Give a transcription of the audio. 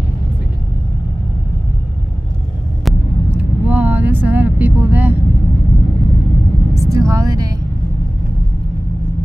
Sige. Wow, there's a lot of people there. Still holiday.